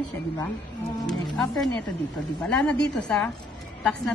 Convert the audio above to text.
Siya, di ba? Next, after nito dito, di ba? Wala na dito sa tax na.